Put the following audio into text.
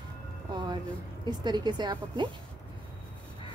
और इस तरीके से आप अपने।